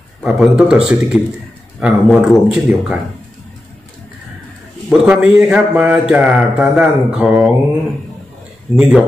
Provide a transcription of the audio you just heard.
ผลกระทบต่อเศรษฐกิจ มวลรวมเช่นเดียวกัน บทความนี้นะครับมาจากทางด้านของ นิวยอร์ก